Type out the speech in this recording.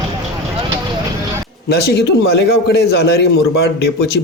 नाशिक इथून मालेगावकडे जाणारी मुरबाड डेपोची.